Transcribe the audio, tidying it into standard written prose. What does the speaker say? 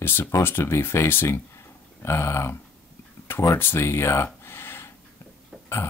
is supposed to be facing towards the